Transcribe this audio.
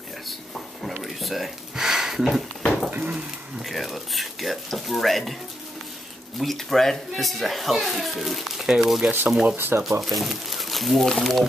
Yes, whatever you say. Okay, let's get the bread. Wheat bread. This is a healthy food. Okay, we'll get some wub step up in here. Wub, wub.